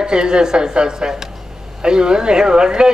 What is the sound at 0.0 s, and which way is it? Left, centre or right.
A woman's voice, centre.